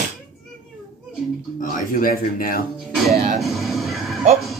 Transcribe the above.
Oh, I feel bad for him now. Yeah. Oh!